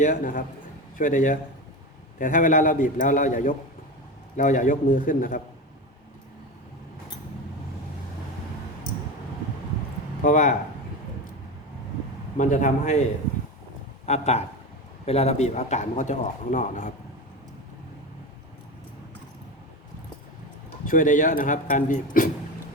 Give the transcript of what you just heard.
เยอะนะครับ ช่วยได้เยอะ แต่ถ้าเวลาเราบีบแล้วเราอย่ายกมือขึ้นนะครับ เพราะว่า มันจะทำให้ อากาศ เวลาเราบีบอากาศมันก็จะออกข้างนอกนะครับ ช่วยได้เยอะนะครับ การบีบ